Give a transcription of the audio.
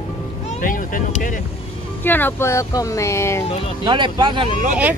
Señor, ¿usted no quiere? Yo no puedo comer. No le pasa el elote.